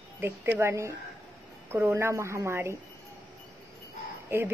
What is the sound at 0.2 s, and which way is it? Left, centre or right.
A woman's voice, right.